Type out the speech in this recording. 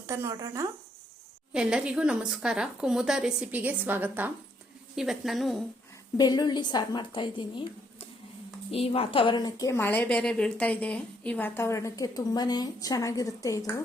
ಅಂತ ನೋಡೋಣ. ಎಲ್ಲರಿಗೂ ನಮಸ್ಕಾರ, ಕುಮುದ ರೆಸಿಪಿಗೆ ಸ್ವಾಗತ. ಇವತ್ತು ನಾನು ಬೆಳ್ಳುಳ್ಳಿ ಸಾರು ಮಾಡ್ತಾಯಿದ್ದೀನಿ. ಈ ವಾತಾವರಣಕ್ಕೆ ಮಳೆ ಬೇರೆ ಬೀಳ್ತಾ ಇದೆ. ಈ ವಾತಾವರಣಕ್ಕೆ ತುಂಬಾ ಚೆನ್ನಾಗಿರುತ್ತೆ ಇದು.